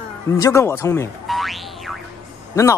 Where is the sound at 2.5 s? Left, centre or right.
Centre.